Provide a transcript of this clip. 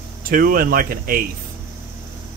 2 and like an eighth.